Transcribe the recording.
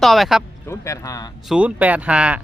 ต่อไปครับ 085 085